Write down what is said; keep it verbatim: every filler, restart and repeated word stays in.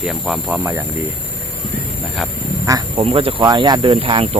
ตรียมความพร้อมมาอย่างดี นะครับอ่ะผมก็จะขออนุญาตเดินทางต่อ